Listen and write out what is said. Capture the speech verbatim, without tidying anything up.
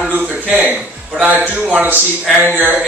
Luther King, but I do want to see anger.